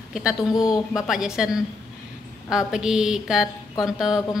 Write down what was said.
Kita tunggu Bapak Jason pergi ke kaunter.